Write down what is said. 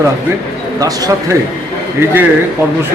রাখবে। তার সাথে এই যে কর্মসূচি।